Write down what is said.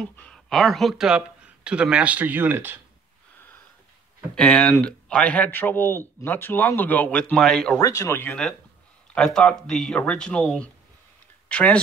are hooked up to the master unit. And I had trouble not too long ago with my original unit. I thought the original transmitter